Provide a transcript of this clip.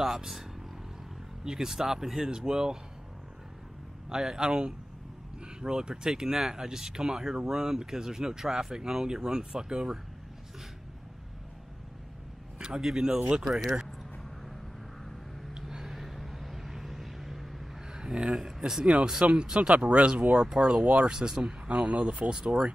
Stops. You can stop and hit as well. I don't really partake in that. I just come out here to run because there's no traffic and I don't get run the fuck over. I'll give you another look right here. And it's, you know, some type of reservoir, part of the water system. I don't know the full story.